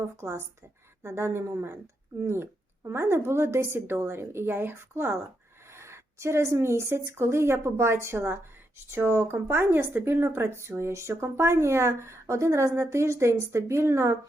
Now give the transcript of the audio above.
Вкласти на даний момент? Ні. У мене було 10 доларів, і я їх вклала. Через місяць, коли я побачила, що компанія стабільно працює, що компанія один раз на тиждень стабільно.